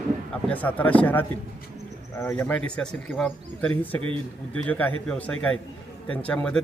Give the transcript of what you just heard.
आपल्या सातारा शहरातील MIDC असेल किंवा इतरही सगळे उद्योजक आहेत, व्यावसायिक आहेत, त्यांच्या मदत.